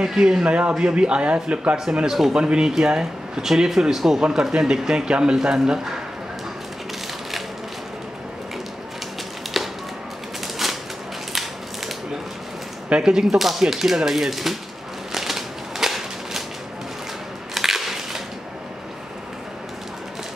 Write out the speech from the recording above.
कि ये नया अभी अभी आया है फ्लिपकार्ट से, मैंने इसको ओपन भी नहीं किया है। तो चलिए फिर इसको ओपन करते हैं, देखते हैं क्या मिलता है अंदर। पैकेजिंग तो काफ़ी अच्छी लग रही है इसकी।